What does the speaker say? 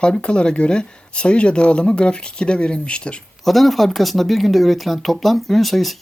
Fabrikalara göre sayıca dağılımı grafik 2'de verilmiştir. Adana fabrikasında bir günde üretilen toplam ürün sayısı.